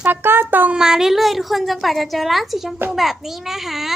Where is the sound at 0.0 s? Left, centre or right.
Right.